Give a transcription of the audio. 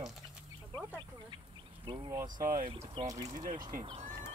بو واسای بتون ریزی داشتیم.